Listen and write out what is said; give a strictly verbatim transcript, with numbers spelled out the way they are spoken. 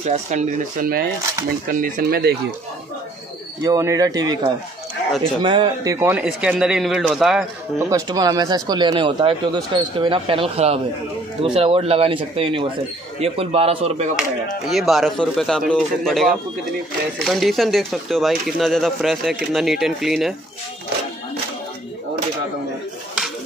Fresh condition में है, mint condition में। देखिए ये ओनिडा टीवी का है। अच्छा। इसमें टिकॉन इसके अंदर ही इनबिल्ट होता है, तो कस्टमर हमेशा इसको लेने होता है क्योंकि उसका इसके बिना पैनल ख़राब है, दूसरा बोर्ड लगा नहीं सकता यूनिवर्सल। ये कुल बारह सौ रुपये का पड़ेगा। ये बारह सौ रुपये का आप लोगों को पड़ेगा। आपको कितनी फ्रेश है। कंडीशन देख सकते हो भाई, कितना ज़्यादा फ्रेश है, कितना neat and clean है। और दिखाता हूँ मैं।